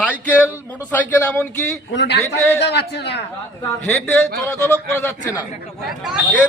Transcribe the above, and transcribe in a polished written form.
Cycle, motorcycle, এমনকি হেঁটে চলাচলও করা যাচ্ছে না। এর।